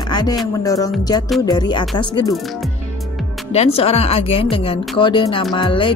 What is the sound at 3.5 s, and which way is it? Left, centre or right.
Speech, centre.